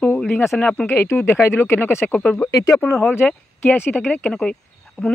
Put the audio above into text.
Link আছে নে, আপোনালোকে এইটো দেখাই দিলোঁ কেনেকৈ চেক কৰিব পাৰিব। এতিয়া আপোনাৰ হ'ল যে KYC থাকিলে কেনেকৈ। আপুনি।